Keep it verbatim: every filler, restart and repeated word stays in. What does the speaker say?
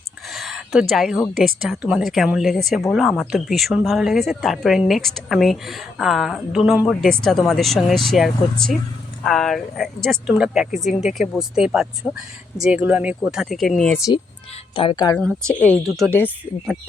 তো যাই হোক, ড্রেসটা তোমাদের কেমন লেগেছে বলো, আমার তো ভীষণ ভালো লেগেছে। তারপরে নেক্সট আমি দু নম্বর ড্রেসটা তোমাদের সঙ্গে শেয়ার করছি। আর জাস্ট তোমরা প্যাকেজিং দেখে বুঝতেই পারছো যে এগুলো আমি কোথা থেকে নিয়েছি। তার কারণ হচ্ছে এই দুটো ড্রেস।